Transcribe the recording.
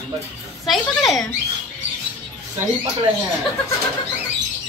सही पकड़े हैं? सही पकड़े हैं।